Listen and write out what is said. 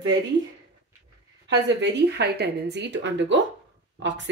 Has a very high tendency to undergo oxidation.